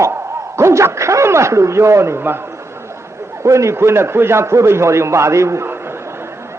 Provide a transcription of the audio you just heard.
ဂုတ်ချခမ်းမလို့ပြောနေမှာခွေးနီခွေးနဲ့ခွေးချမ်းခွေးပိန်တော်တွေမပါသေးဘူး။